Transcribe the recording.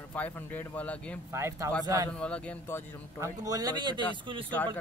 500 वाला गेम, 5000 वाला गेम। तो आज हम आपको बोलना भी है तो स्कूल।